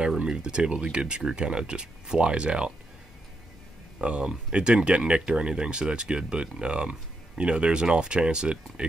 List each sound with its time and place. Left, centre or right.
0.2 s speech: centre
4.0 s speech: right